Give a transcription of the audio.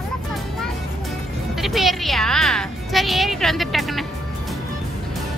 திருப்பி ஏறியா? சரி, ஏறிட்டு வந்து டக்குன்னு.